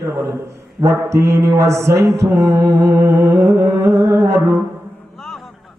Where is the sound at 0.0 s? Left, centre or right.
Right.